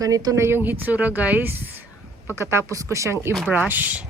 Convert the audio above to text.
Ganito na yung hitsura, guys. Pagkatapos ko siyang i-brush.